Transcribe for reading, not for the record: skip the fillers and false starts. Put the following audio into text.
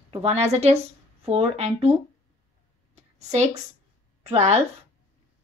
तो 1 as it is, 4 and 2 6 12।